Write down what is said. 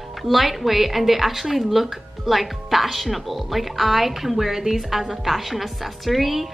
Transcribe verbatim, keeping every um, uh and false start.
Lightweight, and they actually look like fashionable. Like I can wear these as a fashion accessory.